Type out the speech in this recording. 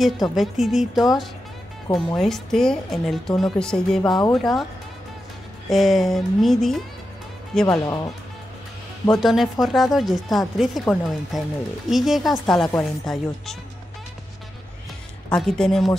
Y estos vestiditos como este, en el tono que se lleva ahora, midi, lleva los botones forrados y está a 13,99 y llega hasta la 48. Aquí tenemos